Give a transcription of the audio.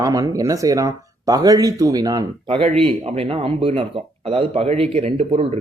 ராமன் என்ன செய்யறான்? பகழி தூவினான். பகழி அப்படின்னா அம்புன்னு அர்த்தம். அதாவது பகழிக்கு ரெண்டு பொருள்.